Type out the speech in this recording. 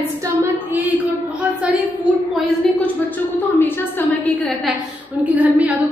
Stomach एक और बहुत सारी फूड पॉइजनिंग। कुछ बच्चों को तो हमेशा स्टमक एक रहता है, उनके घर में या तो।